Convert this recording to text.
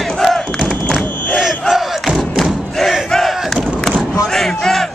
Defense! Defense!